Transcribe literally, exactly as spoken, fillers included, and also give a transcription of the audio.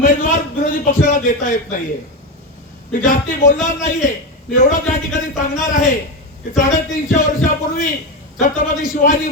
उमेदवार विरोधी पक्षाला देता येत नाहीये. मी जास्ती बोलणार नाहीये. मी एवढंच या ठिकाणी सांगणार आहे की साडेतीनशे वर्षापूर्वी छत्रपती शिवाजी.